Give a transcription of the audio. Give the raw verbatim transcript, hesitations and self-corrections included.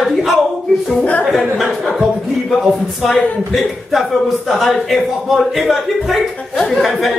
Die Augen zu, denn manchmal kommt Liebe auf den zweiten Blick. Dafür musst du halt einfach mal über die Brick. Ich bin kein Fan.